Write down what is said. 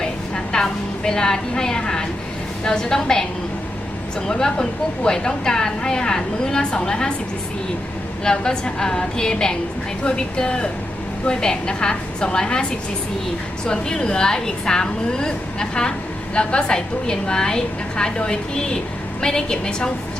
นะคะตามเวลาที่ให้อาหาร เราจะต้องแบ่ง สมมติว่าคนผู้ป่วยต้องการให้อาหารมื้อละ 250 ซีซีเราก็ เทแบ่งในถ้วยบีกเกอร์ถ้วยแบ่งนะคะ 250 ซีซีส่วนที่เหลืออีก 3 มื้อนะคะเราก็ใส่ตู้เย็นไว้นะคะ โดยที่ไม่ได้เก็บในช่อง